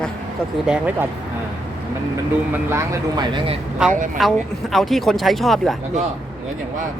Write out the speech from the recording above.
ก็คือแดงไว้ก่อน มันดูมันล้างแล้วดูใหม่แล้วไง เอา ล้างแล้วใหม่ เอา ไง เอาที่คนใช้ชอบดีกว่า แล้วก็เหมือนอย่างว่า